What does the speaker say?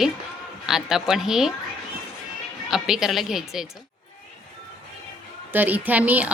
आता आपण हे अप्पे करायला घ्यायचं याचं. तर इथे आम्ही.